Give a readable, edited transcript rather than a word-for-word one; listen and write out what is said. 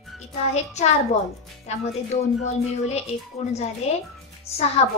इथं आहे 4 बॉल, त्यामध्ये 2 बॉल मिळवले, एकूण झाले 6 बॉल.